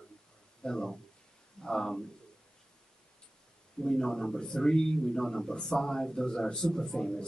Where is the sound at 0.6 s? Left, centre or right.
Centre.